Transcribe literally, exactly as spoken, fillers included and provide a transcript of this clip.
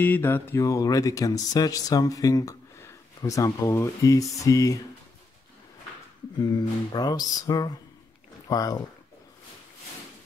That you already can search something, for example, E C browser file.